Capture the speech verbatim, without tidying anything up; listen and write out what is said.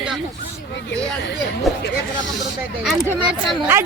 આમ જો માર સામે. આ.